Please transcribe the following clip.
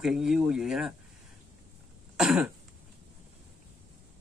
Khiên vua vậy đó.